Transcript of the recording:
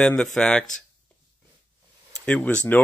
Then the fact it was no